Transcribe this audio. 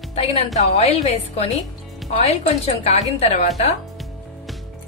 తగినంత ఆయిల్ వేసుకొని ఆయిల్ కొంచెం కాగిన తర్వాత.